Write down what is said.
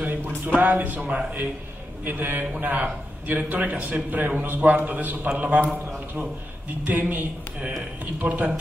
Culturali, insomma, ed è una direttore che ha sempre uno sguardo, adesso parlavamo tra l'altro di temi importantissimi.